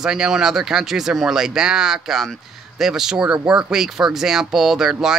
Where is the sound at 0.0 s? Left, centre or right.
Centre.